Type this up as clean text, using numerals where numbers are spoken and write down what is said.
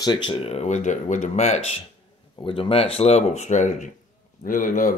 Six with the match level strategy. Really love it.